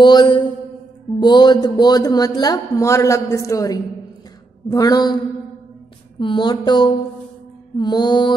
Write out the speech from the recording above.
બોલ, બોધ, બોધ મતલબ moral of the story. ભણો, મોટો, મોર.